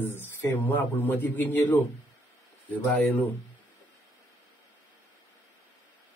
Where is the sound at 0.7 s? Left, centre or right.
Left.